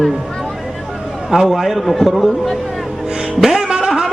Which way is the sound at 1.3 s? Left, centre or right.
Centre.